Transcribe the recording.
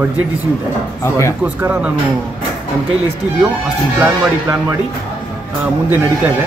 Budget issue ಇದೆ. So ಅದಕ್ಕೋಸ್ಕರ ನಾನು ನನ್ನ ಕೈಲಿ ಎಷ್ಟಿದೆಯೋ ಅಷ್ಟು ಪ್ಲ್ಯಾನ್ ಮಾಡಿ ಮುಂದೆ ನಡೀತಾ ಇದೆ.